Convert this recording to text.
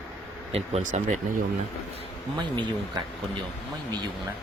เป็นผลสำเร็จนะโยมนะ ไม่มียุงกัดคนโยมไม่มียุงนะ